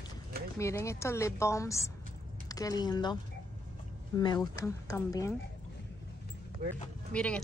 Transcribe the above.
Miren estos lip balms. Qué lindo. Me gustan también. Miren.